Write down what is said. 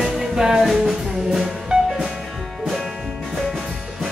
Anybody could.